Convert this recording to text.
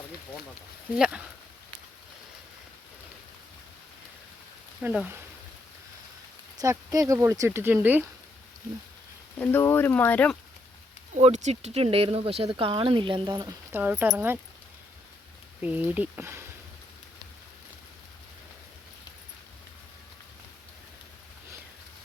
ഇല്ല, കണ്ടോ, ചക്കയൊക്കെ പൊളിച്ചിട്ടിട്ടുണ്ട്. എന്തോ ഒരു മരം ഒടിച്ചിട്ടിട്ടുണ്ടായിരുന്നു, പക്ഷെ അത് കാണുന്നില്ല. എന്താണ് താഴോട്ടിറങ്ങാൻ പേടി.